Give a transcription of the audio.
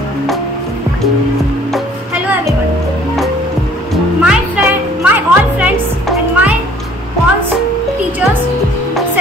Hello everyone. My all friends and my all teachers.